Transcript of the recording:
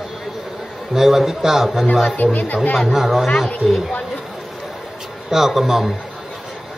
ในวันที่ 9 ธันวาคม 2554 เกล้ากระหม่อม